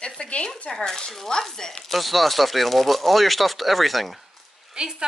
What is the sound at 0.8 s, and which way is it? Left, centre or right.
Speech, centre.